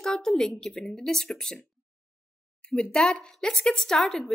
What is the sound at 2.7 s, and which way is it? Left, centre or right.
Speech, centre.